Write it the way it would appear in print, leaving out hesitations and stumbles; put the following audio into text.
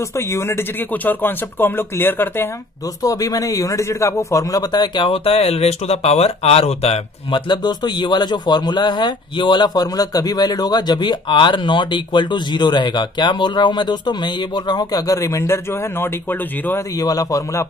दोस्तों unit digit के कुछ और कॉन्सेप्ट को हम लोग क्लियर करते हैं। दोस्तों अभी मैंने यूनिट डिजिट का आपको फॉर्मूला बताया क्या होता है, L raise to the power r होता है। मतलब दोस्तों ये वाला जो फॉर्मूला है, ये वाला फॉर्मूला कभी वैलिड होगा जब भी r not equal to 0 रहेगा। क्या बोल रहा हूं मैं दोस्तों, मैं ये बोल रहा हूं कि अगर रिमाइंडर जो है not equal to 0 है तो ये वाला फॉर्मूला।